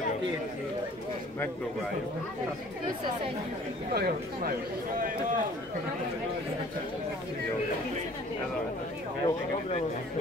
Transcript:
Megpróbáljuk. Összeszedjük. Nagyon, nagyon. Jó.